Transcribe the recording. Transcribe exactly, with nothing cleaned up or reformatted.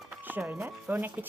Şöyle örnek bir.